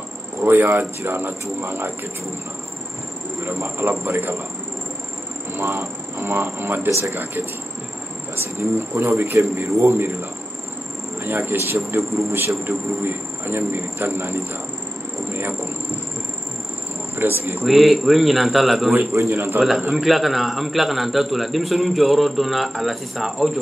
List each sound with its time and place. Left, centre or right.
0.4 s speech: right
3.4 s speech: right
4.0 s a man's voice: right
5.5 s vehicle: right
6.2 s speech: right
8.5 s a man's voice: right
11.2 s a man's voice: right
17.1 s speech: right
17.6 s a man's voice: centre
19.1 s a man's voice: right
19.6 s a man's voice: centre